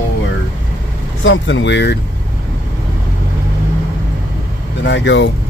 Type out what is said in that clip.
or something weird. Then I go